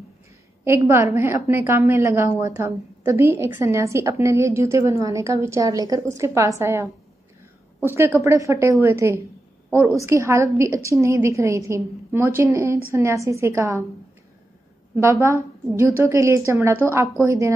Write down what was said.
एक बार वह अपने काम में लगा हुआ था, तभी एक सन्यासी अपने लिए जूते बनवाने का विचार लेकर उसके पास आया। उसके कपड़े फटे हुए थे और उसकी हालत भी अच्छी नहीं दिख रही थी। मोची ने सन्यासी से कहा, बाबा, जूतों के लिए चमड़ा तो आपको ही देना।